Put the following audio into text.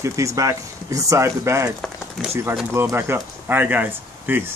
Get these back inside the bag and see if I can blow them back up. All right, guys, peace.